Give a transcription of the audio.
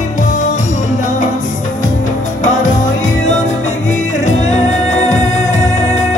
Мондааст барои он бигире.